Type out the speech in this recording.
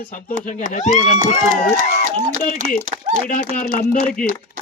సంతోషంగా హ్యాపీగా కనిపిస్తున్నది అందరికీ, క్రీడాకారులందరికీ.